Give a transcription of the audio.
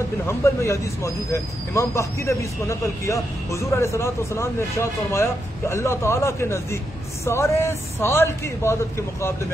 बिन humble में यह हदीस मौजूद है, इमाम बहकी ने भी इसको नकल किया। हुज़ूर अलैहिस्सलाम ने इरशाद फरमाया कि अल्लाह ताला के नज़दीक सारे साल की इबादत के मुकाबले में।